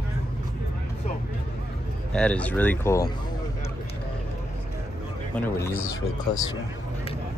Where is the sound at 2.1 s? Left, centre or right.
Centre.